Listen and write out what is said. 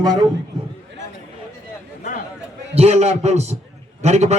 వారు GLR bulls Garikapati.